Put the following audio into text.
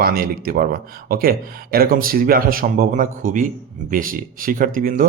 বানিয়ে লিখতে পারবা। ওকে, এরকম সিজিপি আসার সম্ভাবনা খুবই বেশি শিক্ষার্থীবৃন্দ।